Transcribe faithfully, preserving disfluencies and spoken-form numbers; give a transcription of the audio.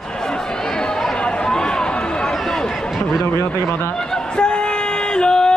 We don't, we don't think about that.